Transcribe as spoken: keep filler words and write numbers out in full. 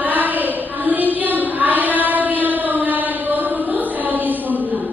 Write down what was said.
అలాగే అనునిత్యం ఆయురారోగ్యాలతో ఉండాలని కోరుకుంటూ సెలవు తీసుకుంటున్నాను.